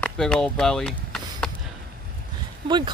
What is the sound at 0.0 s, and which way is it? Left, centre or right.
Chop, centre.